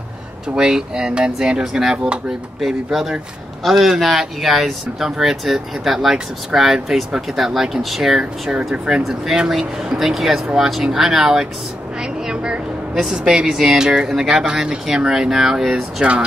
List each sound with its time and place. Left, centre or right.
0.6 s speech: centre